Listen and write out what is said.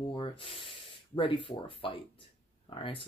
More ready for a fight. All right, so.